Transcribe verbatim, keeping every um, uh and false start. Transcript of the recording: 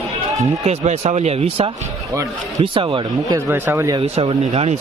મુકેશભાઈ Savaliya, visa વિસાવડ. મુકેશભાઈ સાવલિયા, વિસાવડની ધાણી.